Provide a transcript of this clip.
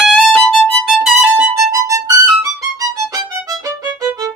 (no speech)